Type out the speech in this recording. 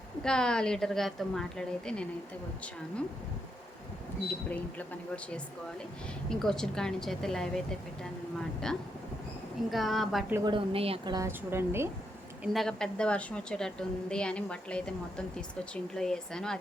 ఇంకా లీడర్ గారితో మాట్లాడైతే నేనైతే వచ్చాను. ఇంక ఇప్పుడు ఇంట్లో పని కూడా చేసుకోవాలి. ఇంక వచ్చిన కాడి నుంచి అయితే లైవ్ అయితే పెట్టాను అనమాట. ఇంకా బట్టలు కూడా ఉన్నాయి అక్కడ చూడండి. ఇందాక పెద్ద వర్షం వచ్చేటట్టు ఉంది అని బట్టలు అయితే మొత్తం తీసుకొచ్చి ఇంట్లో వేసాను.